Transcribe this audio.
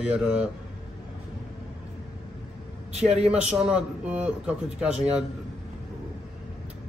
Jer imaš ono, kako ti kažem, ja.